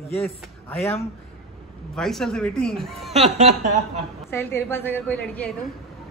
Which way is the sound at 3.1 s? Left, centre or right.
Right.